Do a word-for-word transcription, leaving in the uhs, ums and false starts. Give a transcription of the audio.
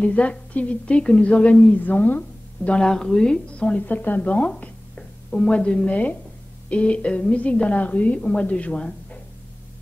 Les activités que nous organisons dans la rue sont les saltimbanques au mois de mai et euh, Musique dans la rue au mois de juin.